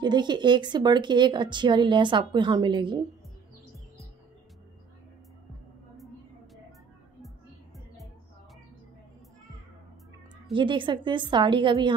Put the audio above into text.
ये देखिए एक से बढ़ के एक अच्छी वाली लेस आपको यहाँ मिलेगी। ये देख सकते हैं साड़ी का भी यहाँ।